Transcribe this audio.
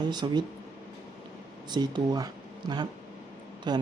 สวิตช์4ตัวนะครับ แทน